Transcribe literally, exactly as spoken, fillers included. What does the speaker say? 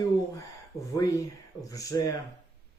Ви вже.